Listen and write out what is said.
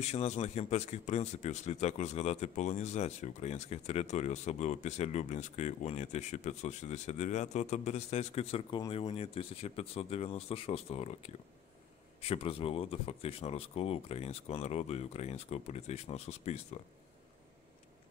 Вищеназваних імперських принципів слід також згадати полонізацію українських територій, особливо після Люблінської унії 1569 та Берестейської церковної унії 1596 років, що призвело до фактичного розколу українського народу і українського політичного суспільства.